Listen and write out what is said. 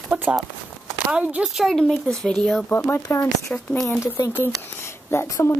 What's up? I just tried to make this video, but my parents tricked me into thinking that someone